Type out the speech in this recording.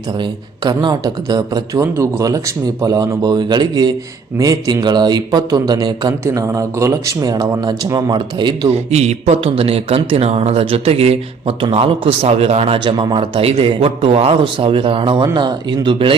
ಕರ್ನಾಟಕದ ಪ್ರತಿಯೊಂದು ಗೃಹಲಕ್ಷ್ಮಿ ಫಲಾನುಭವಿಗಳಿಗೆ ಮೇ ತಿಂಗಳ 21ನೇ ಕಂತಿನ ಹಣ, ಗೃಹಲಕ್ಷ್ಮಿ ಹಣವನ್ನು ಜಮಾ ಮಾಡ್ತಾ ಇದ್ದು, ಈ 21ನೇ ಕಂತಿನ ಹಣದ ಜೊತೆಗೆ ಮತ್ತು 4,000 ಹಣ ಜಮಾ ಮಾಡ್ತಾ ಇದೆ. ಒಟ್ಟು 6,000 ಹಣವನ್ನು ಇಂದು ಬೆಳಗ್ಗೆ.